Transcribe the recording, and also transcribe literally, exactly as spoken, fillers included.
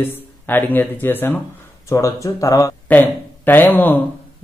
Adding అయితే చేశాను, చూడొచ్చు. తర్వాత టైం టైము.